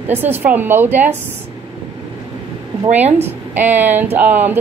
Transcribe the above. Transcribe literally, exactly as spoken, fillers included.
This is from Modess brand, and um,